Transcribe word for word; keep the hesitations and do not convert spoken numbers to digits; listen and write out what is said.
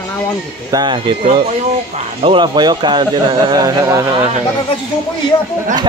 Naon gitu. Tah gitu. Poyokan. Oh, ulah poyokan cenah. Bakal kasih suku iya tuh.